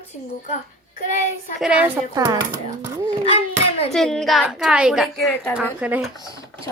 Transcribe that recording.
친구가 크렐 사탄을 크렐 사탄. 골랐어요. 안 내면 진가 가위가. 고를게요, 일단은. 아, 그래.